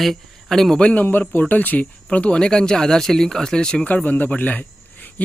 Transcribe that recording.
आहे आणि mobile number पोर्टलशी, परंतु अनेकांचे आधारशी लिंक असलेले सिम कार्ड बंद पडले आहे.